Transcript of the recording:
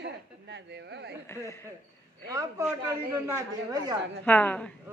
ना देवा भाई। हाँ, कोटड़ी तो ना देवा यार। हाँ।